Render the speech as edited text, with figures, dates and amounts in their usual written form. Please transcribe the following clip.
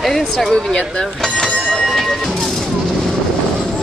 It didn't start moving yet though.